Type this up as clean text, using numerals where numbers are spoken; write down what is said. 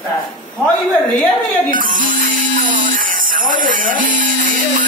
However, rare. However,